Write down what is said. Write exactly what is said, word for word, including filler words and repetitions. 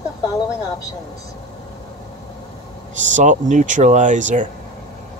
The following options. Salt neutralizer.